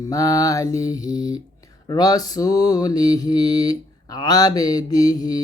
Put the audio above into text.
মালিহি, রসুলিহি, আবেদিহি।